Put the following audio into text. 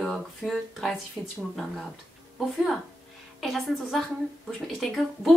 Gefühlt 30, 40 Minuten angehabt. Wofür? Ey, das sind so Sachen, wo ich mir denke,